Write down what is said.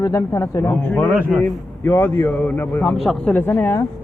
Birden bir tane söyle. Lan uğraşma. Ya diyor ne bu? Tam bir şarkı söylesene ya.